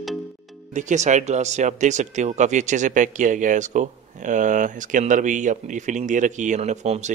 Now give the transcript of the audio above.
देखिए side glass से आप देख सकते हो काफ़ी अच्छे से पैक किया गया है इसको। इसके अंदर भी आप ये फीलिंग दे रखी है इन्होंने फोम से।